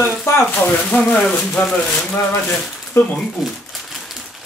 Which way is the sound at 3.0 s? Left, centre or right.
Left.